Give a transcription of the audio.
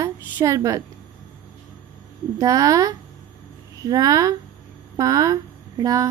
शरबत। द र प ड़ा।